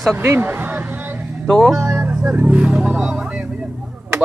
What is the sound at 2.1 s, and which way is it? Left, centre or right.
Music, centre.